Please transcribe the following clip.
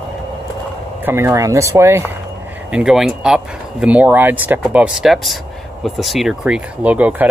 Coming around this way and going up the MORryde step above steps with the Cedar Creek logo cut